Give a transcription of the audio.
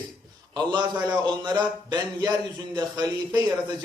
Allah Teala onlara ben yeryüzünde halife yaratacağım.